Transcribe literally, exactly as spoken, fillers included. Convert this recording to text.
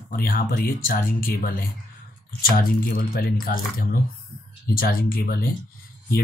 और यहाँ पर ये चार्जिंग केबल है। तो चार्जिंग केबल पहले निकाल लेते हैं हम लोग। ये चार्जिंग केबल है, ये।